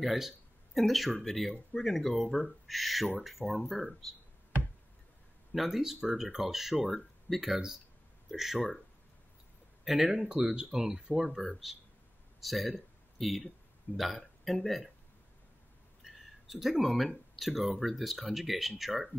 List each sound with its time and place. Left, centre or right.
0.0 s speech: centre
5.5 s speech: centre
9.9 s speech: centre
10.2 s speech: centre
11.2 s speech: centre
12.4 s a sound: centre
13.9 s speech: centre
16.0 s a sound: centre
16.8 s speech: centre